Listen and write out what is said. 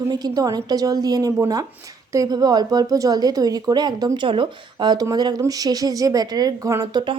কিন্তু অনেকটা জল দিয়ে নেব না। তো এইভাবে অল্প অল্প জল দিয়ে তৈরি করে একদম চলো তোমাদের একদম শেষে যে ব্যাটারের ঘনত্বটা।